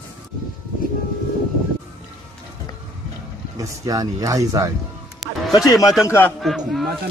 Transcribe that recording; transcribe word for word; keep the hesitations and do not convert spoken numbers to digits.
Gaskiya ne, ya yi zari. Kace matanka uku.